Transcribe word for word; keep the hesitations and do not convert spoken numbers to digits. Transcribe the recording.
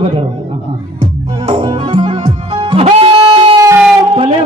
પધારો. ભલે.